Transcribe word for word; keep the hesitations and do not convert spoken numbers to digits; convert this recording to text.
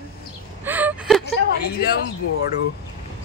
এইরকম বড়।